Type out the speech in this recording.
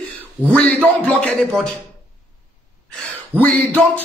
We don't block anybody. We don't.